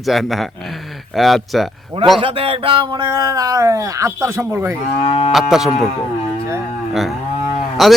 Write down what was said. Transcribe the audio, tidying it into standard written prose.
চায় না। আচ্ছা, ওনার সাথে একটা মনে করেন আত্মার সম্পর্ক হয়ে গেছে। আত্মার সম্পর্ক। হ্যাঁ। আচ্ছা।